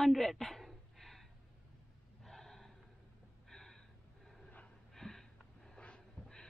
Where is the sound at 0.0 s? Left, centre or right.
Centre.